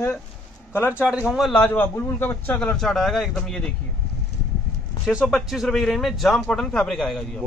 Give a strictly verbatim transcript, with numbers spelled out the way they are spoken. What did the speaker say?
Colour chart दिखाऊंगा लाजवाब, बुलबुल का बच्चा कलर चार्ट आएगा एकदम। ये देखिए छह सौ पच्चीस रुपए की रेंज में जाम कॉटन फैब्रिक आएगा जी।